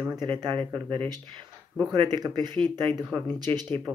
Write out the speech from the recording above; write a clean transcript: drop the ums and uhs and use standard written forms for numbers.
Muntele tale călugărești. Bucură-te că pe fiii tăi duhovnicești i-ai.